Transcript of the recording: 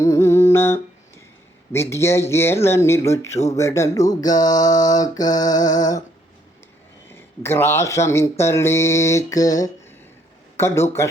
విద్య ఏల నిలుచు వెడలుగాక. గ్రాసమింతలేక కడు.